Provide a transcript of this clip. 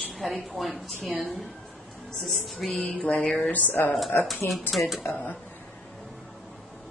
Petit Point tin. This is 3 layers, a painted.